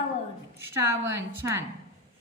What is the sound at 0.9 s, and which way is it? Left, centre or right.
Speech, centre.